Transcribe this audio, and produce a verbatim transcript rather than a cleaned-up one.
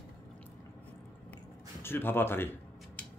칠 봐봐, 다리.